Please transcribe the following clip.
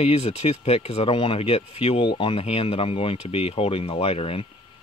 I use a toothpick because I don't want to get fuel on the hand that I'm going to be holding the lighter in.